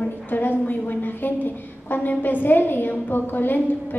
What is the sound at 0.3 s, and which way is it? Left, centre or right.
A woman's voice, left.